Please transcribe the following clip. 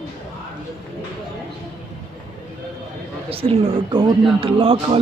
Government law.